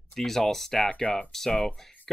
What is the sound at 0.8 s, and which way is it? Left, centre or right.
Speech, left.